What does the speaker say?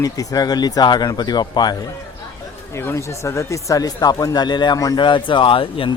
आणि तिसऱ्या गल्लीचा हा गणपती बाप्पा आहे. 1937 साली स्थापन झालेल्या या मंडळाचं यंदा.